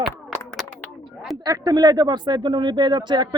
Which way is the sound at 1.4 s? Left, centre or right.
Right.